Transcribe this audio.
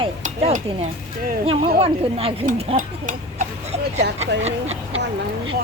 เจ้าติเนี่ย เออ ยังมาอ้วนขึ้นหน้าขึ้นตา ก็จากไปฮ้อนหลังฮ้